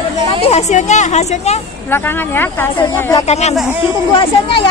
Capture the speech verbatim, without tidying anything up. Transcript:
Nanti hasilnya hasilnya belakangan ya, hasilnya belakangan. Ditunggu hasilnya ya.